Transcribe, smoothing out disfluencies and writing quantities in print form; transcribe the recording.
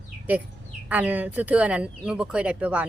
แต่อันสุเทือนั้นหนูบ่เคยได้ไปเว้า